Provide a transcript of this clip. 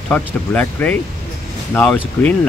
Touch the black gray. Now it's green.